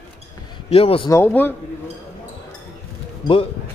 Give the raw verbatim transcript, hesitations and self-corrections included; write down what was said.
Ia mă, nu, bă? Bă.